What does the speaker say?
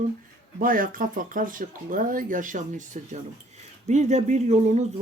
Baya kafa karışıklığı yaşamışsın canım. Bir de bir yolunuz.